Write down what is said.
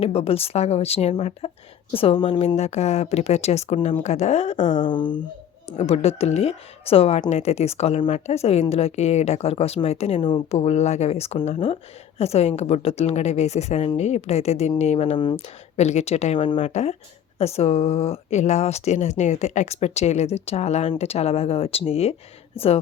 Bubbles లాగా వచ్చినాయి అనమాట. సో మనం ఇందాక ప్రిపేర్ చేసుకున్నాం కదా బొడ్డొత్తుల్ని, సో వాటిని అయితే తీసుకోవాలన్నమాట. సో ఇందులోకి డెకోర్ కోసం అయితే నేను పువ్వుల్లాగా వేసుకున్నాను. సో ఇంకా బొడ్డొత్తులను కూడా వేసేసానండి. ఇప్పుడైతే దీన్ని మనం వెలిగించే టైం అనమాట. సో ఇలా వస్తే నేనైతే ఎక్స్పెక్ట్ చేయలేదు. చాలా అంటే చాలా బాగా వచ్చినాయి. సో.